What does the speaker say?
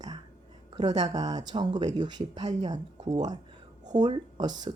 그러다가 1968년 9월 홀 어스.